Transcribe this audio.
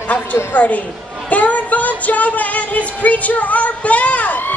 After party. Baron Von Java and his creature are back!